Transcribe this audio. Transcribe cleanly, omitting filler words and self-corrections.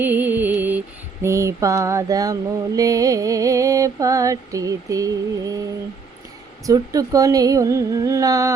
నీ పాదములే పట్టితి. చుట్టుకొని ఉన్న.